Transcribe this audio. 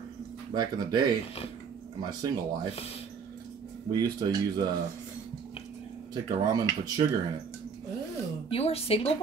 Back in the day, in my single life, we used to use take the ramen and put sugar in it. Ooh. You were single?